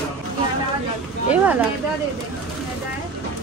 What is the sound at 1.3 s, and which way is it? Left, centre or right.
Speech, centre.